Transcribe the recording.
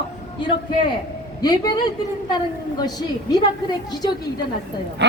이렇게 예배를 드린다는 것이 미라클의 기적이 일어났어요.